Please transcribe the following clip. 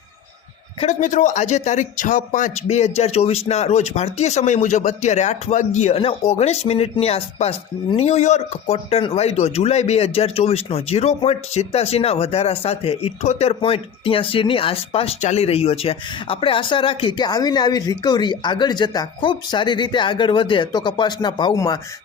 ખેડૂત મિત્રો, આજે તારીખ 6/5/2024ના રોજ ભારતીય સમય મુજબ અત્યારે 8 વાગ્યે અને 19 મિનિટની આસપાસ New York cotton વાયદો જુલાઈ 2024નો 0.87ના વધારા સાથે 78.83ની આસપાસ ચાલી રહ્યો છે. આપણે આશા રાખી કે આવીને આવી રિકવરી આગળ જતાં ખૂબ સારી રીતે આગળ વધે તો કપાસના ભાવમાં.